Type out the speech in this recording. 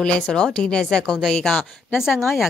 လဲဆိုတော့ ဒီနယ်စပ်ကုန်သွယ်ရေးက 25ရာ